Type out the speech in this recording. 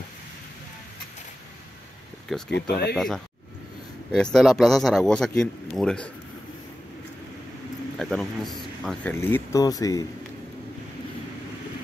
El kiosquito en la plaza. Esta es la Plaza Zaragoza aquí en Ures. Ahí están unos angelitos y...